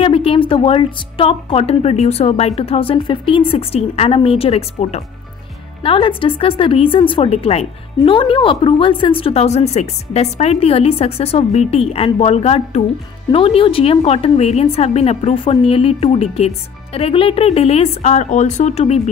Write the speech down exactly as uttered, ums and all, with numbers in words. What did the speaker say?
Became the world's top cotton producer by two thousand fifteen sixteen and a major exporter. Now let's discuss the reasons for decline. No new approval since two thousand six. Despite the early success of B T and Bollgard two, no new G M cotton variants have been approved for nearly two decades. Regulatory delays are also to be blamed.